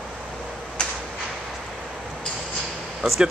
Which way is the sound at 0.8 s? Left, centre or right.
Centre.